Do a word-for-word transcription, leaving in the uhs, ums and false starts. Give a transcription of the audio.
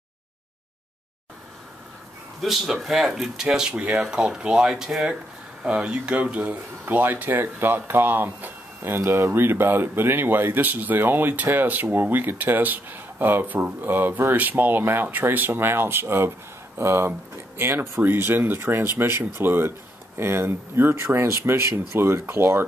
This is a patented test we have called Glytec. Uh, you go to glytec dot com and uh, read about it. But anyway, this is the only test where we could test uh, for a very small amount, trace amounts of um, antifreeze in the transmission fluid. And your transmission fluid, Clark,